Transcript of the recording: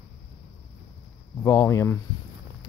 Volume.